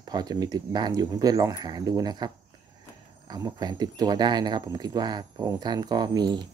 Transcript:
พอจะมีติดบ้านอยู่เพื่อนๆลองหาดูนะครับ เอามาแขวนติดตัวได้นะครับ ผมคิดว่าพระองค์ท่านก็มี